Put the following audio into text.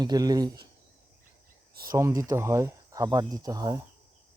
গেলেই শ্রম দিতে হয়, খাবার দিতে হয়।